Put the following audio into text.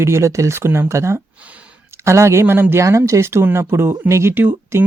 వీడియోలో తెలుసుకున్నాం కదా. అలాగే మనం ధ్యానం చేస్తూ ఉన్నప్పుడు నెగిటివ్ థింగ్.